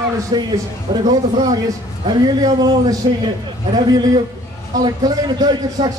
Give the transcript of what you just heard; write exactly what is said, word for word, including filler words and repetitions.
Alle insignes. Maar de grote vraag is, hebben jullie allemaal al een insigne? En hebben jullie ook alle kleine duit in het zakje?